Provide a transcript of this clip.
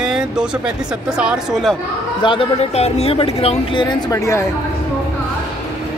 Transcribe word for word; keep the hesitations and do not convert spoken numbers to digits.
दो सौ पैंतीस सत्तर आर सोलह, ज़्यादा बड़े टायर नहीं है but ground clearance बढ़िया है।